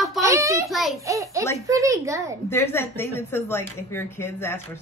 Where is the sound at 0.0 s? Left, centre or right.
Centre.